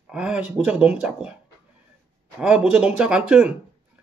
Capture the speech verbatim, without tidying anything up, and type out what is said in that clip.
아, 모자가 너무 작고. 아, 모자 너무 작아. 아무튼.